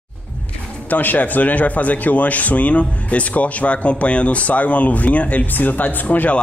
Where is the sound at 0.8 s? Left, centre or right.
Left.